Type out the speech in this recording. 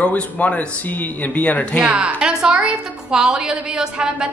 Always want to see and be entertained. Yeah, and I'm sorry if the quality of the videos haven't been